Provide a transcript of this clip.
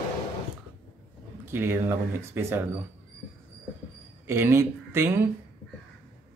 கீழே நல்லா கொஞ்சம் ஸ்பேஸாக எழுதுவோம். எனிதிங்.